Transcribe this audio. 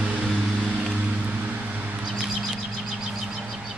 (no speech)